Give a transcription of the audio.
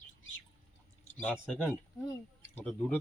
মাছ second. হুম। ওটা দুটো।